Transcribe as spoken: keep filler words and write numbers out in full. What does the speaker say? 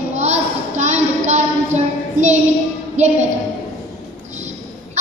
Was a kind carpenter named Geppetto.